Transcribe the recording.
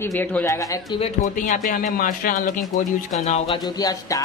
Activate हो जाएगा। Activate होते ही यहाँ पे हमें master unlocking code use करना होगा, जो कि